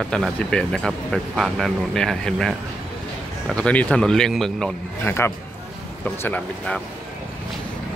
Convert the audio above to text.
รัตนาธิเบศรนะครับ ไปภาคด้านนู้นเนี่ยเห็นไหมฮะ แล้วก็ตรงนี้ถนนเลี่ยงเมืองนนท์นะครับ ตรงสนามบินน้ำ